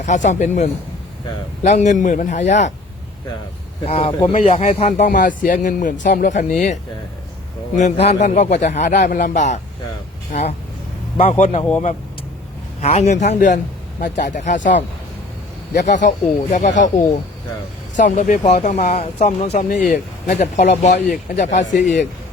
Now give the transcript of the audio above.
ค่าซ่อมเป็นหมื่น ครับ แล้วเงินหมื่นมันหายาก ครับ ผมไม่อยากให้ท่านต้องมาเสียเงินหมื่นซ่อมรถคันนี้ ใช่เพราะว่า เงินท่านท่านก็กว่าจะหาได้มันลำบาก ครับ นะบางคนนะโหแบบหาเงินทั้งเดือนมาจ่ายแต่ค่าซ่อม เดี๋ยวก็เข้าอู่เดี๋ยวก็เข้าอู่ ครับ ซ่อมรถไม่พอต้องมาซ่อมโน้นซ่อมนี่อีกน่าจะพรบอีกน่าจะภาษีอีก